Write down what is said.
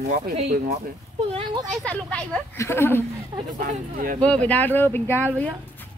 ងាប់ឯងពើងាប់ឯង ពើងាប់អីសាក់លុកដៃមើល ពើពីដើររើពីកាលវា។